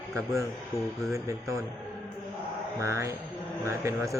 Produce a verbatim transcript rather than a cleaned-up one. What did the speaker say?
กระเบื้องปูพื้น เป็นต้น ไม้ ไม้เป็นวัส